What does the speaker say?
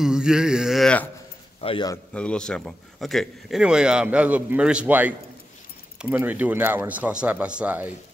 Yeah. All right, y'all, another little sample. Okay, anyway, that was a little Maurice White. I'm gonna be doing that one. It's called Side by Side.